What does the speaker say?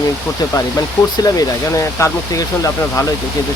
করতে পারি, মানে করছিলাম এর আগে, মানে তার মুখ থেকে শুনলে আপনার ভালো হতো, কিন্তু।